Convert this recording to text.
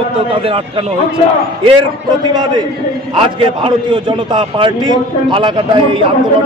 তাদের আটকানো হয়েছে। এর প্রতিবাদে আজকে ভারতীয় জনতা পার্টি ফালাকাটায় এই আন্দোলন।